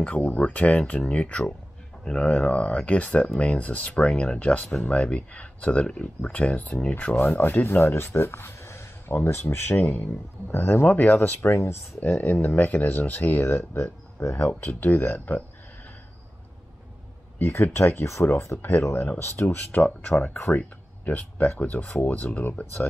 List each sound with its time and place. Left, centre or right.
0.0 s speech: left
7.3 s speech: left
10.9 s speech: left
11.5 s speech: left
12.0 s speech: left
14.2 s speech: left
14.6 s speech: left
17.4 s speech: left
18.6 s speech: left
19.1 s speech: left
19.4 s speech: left